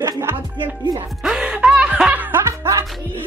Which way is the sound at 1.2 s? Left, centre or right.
Centre.